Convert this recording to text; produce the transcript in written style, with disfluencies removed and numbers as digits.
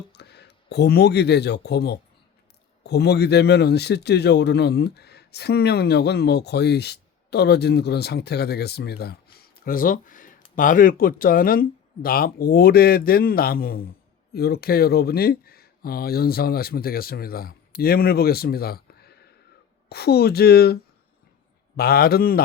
고목이 되죠. 고목. 고목이 되면은 실질적으로는 생명력은 뭐 거의 떨어진 그런 상태가 되겠습니다. 그래서 마를 꽃자는 오래된 나무, 이렇게 여러분이 연상을 하시면 되겠습니다. 예문을 보겠습니다. 枯枝 마른.